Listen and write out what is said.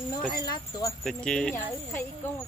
Hnub aib lab tuav, Tes ci, wb thaij ib koob ua